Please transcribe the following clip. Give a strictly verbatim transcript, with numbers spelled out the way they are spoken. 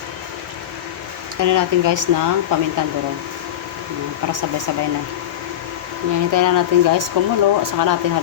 Lagyan natin guys ng pamintang durog. Ayan, para sabay-sabay na. Ayan, hintayin lang natin guys kumulo. Saka natin.